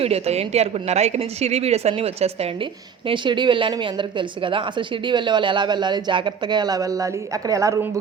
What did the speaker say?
వీడియోతో ఏంటి అనుకుంటున్నారా? ఇక్కడ నుంచి షిరిడి వీడియోస్ అన్నీ వచ్చేస్తాయండి. నేను షిరిడి వెళ్ళాను, మీ అందరికీ తెలుసు కదా. అసలు షిరిడి వెళ్ళే వాళ్ళు ఎలా వెళ్ళాలి, జాగ్రత్తగా ఎలా వెళ్ళాలి, అక్కడ ఎలా రూమ్ బుక్